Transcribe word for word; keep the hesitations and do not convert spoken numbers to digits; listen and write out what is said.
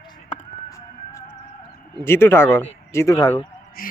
Jitu Thakor, Jitu Thakor.